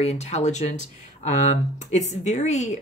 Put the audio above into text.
Intelligent. It's very